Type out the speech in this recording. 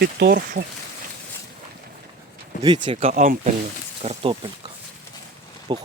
Торфу. Дивіться, яка ампельна картопелька.